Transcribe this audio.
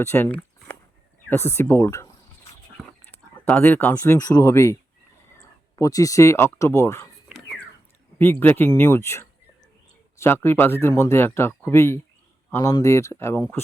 করেছেন SSC board. তাদের counselling শুরু হবে 25শে October. Big breaking news, চাকরি প্রার্থীদের মধ্যে একটা খুবই আনন্দের এবং খুশি।